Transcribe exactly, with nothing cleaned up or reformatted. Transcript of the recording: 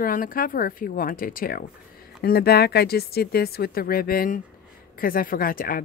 On the cover if you wanted to. In the back, I just did this with the ribbon because I forgot to add.